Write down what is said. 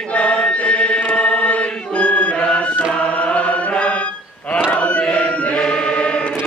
Kate ohitura zaharra, aurten.